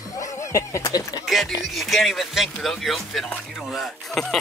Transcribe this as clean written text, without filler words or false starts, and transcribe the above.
You can't even think without your outfit on, you know that.